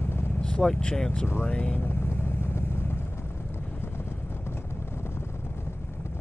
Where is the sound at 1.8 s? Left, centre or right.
Left.